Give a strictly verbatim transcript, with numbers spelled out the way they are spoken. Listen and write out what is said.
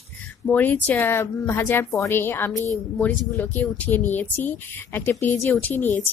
মরিচ ভাজার পরে আমি মরিচগুলোকে উঠিয়ে নিয়েছি, একটা পেজে উঠিয়ে নিয়েছি।